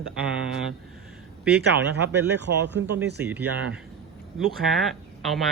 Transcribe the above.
ปีเก่านะครับ เป็นเลขคอขึ้นต้นที่4 TR ลูกค้าเอามา